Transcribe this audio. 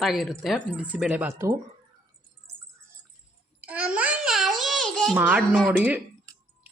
ಬಿಸಿಬೇಳೆಬಾತು. ಮಾಡಿ ನೋಡಿ.